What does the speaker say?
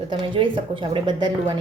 તો તમે જોઈ શકો છો, આપણે બધા જ લુવાની.